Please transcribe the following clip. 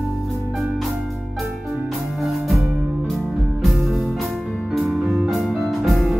(no speech)